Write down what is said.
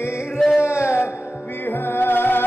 Viha.